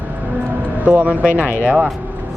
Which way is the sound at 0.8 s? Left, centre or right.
Right.